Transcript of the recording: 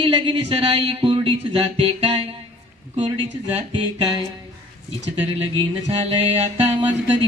लगीन सराई कोरडीच जाते काय, कोरडीच जाते काय. हिच तर लगीन झालंय आता माझ कधी.